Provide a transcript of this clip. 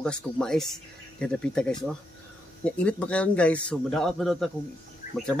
Hugas kog mais. Kaya dapita, guys, oh. Nya init ba kayon, guys? So madaot ba daw ta kung magtrabaho.